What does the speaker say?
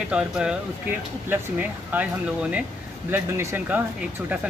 तौर पर उसके उपलक्ष्य में आज हम लोगों ने ब्लड डोनेशन का एक छोटा सा।